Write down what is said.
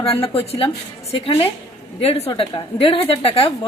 রান্না করছিলাম, সেখানে 150 টাকা, 1500 টাকা।